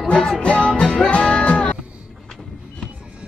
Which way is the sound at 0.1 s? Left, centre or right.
Left.